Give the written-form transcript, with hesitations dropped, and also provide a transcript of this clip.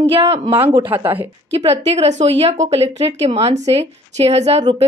मांग उठाता है कि प्रत्येक रसोइया को कलेक्ट्रेट के मान से 6000 रुपये।